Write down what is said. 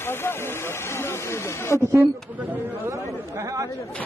İçin.